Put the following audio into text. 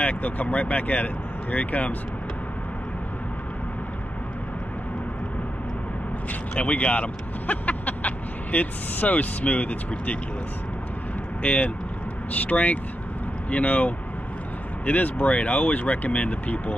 They'll come right back at it. Here he comes. And we got him. It's so smooth, it's ridiculous. And strength, you know, it is braid. I always recommend to people.